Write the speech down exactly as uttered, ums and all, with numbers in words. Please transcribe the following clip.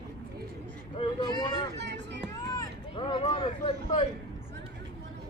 Hey, we got one out. All right, runner, second base.